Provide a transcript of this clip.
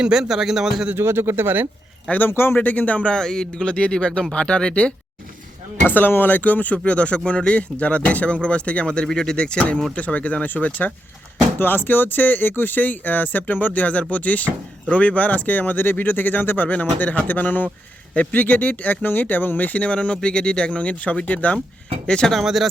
কিনবেন তারা কিন্তু আমাদের সাথে যোগাযোগ করতে পারেন। একদম কম রেটে কিন্তু আমরা ইটগুলো দিয়ে দিব, একদম ভাটা রেটে। আসসালামু আলাইকুম সুপ্রিয় দর্শক মণ্ডলী, যারা দেশ এবং প্রবাস থেকে আমাদের ভিডিওটি দেখছেন এই মুহূর্তে সবাইকে জানাই শুভেচ্ছা। তো আজকে হচ্ছে 21শে সেপ্টেম্বর 2025 রবিবার। আজকে আমাদের এই ভিডিও থেকে জানতে পারবেন আমাদের হাতে বানানো ব্রিকেট ইট ১ নং ইট এবং মেশিনে বানানো ব্রিকেট ইট ১ নং ইট সব ইটের দাম। এছাড়া আমাদের।